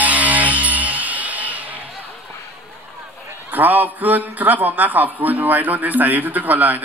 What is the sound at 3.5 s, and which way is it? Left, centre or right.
A man's voice, right.